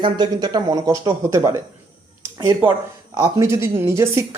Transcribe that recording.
থেকে কিন্তু একটা মনোকষ্ট হতে পারে। এরপর আপনি যদি নিজের শিক্ষা